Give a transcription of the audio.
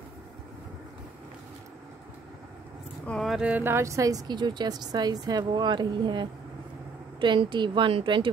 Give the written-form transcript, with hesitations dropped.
और large size की जो चेस्ट साइज़ है वो आ रही है 21।